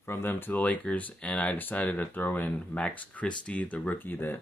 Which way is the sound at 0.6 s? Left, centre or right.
Left.